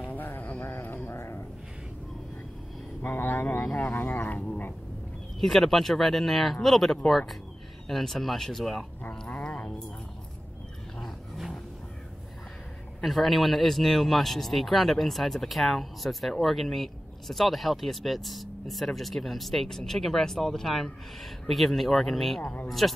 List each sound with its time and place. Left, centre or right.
0.1 s a sound: left
1.1 s a sound: left
3.0 s speech: left
5.4 s speech: centre
9.4 s music: left
13.0 s speech: centre